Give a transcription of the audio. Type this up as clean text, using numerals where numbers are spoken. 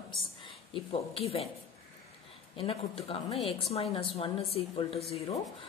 இப்போ கிவன் என்ன கொடுத்துருக்காங்கன்னா, x minus 1 is equal to 0.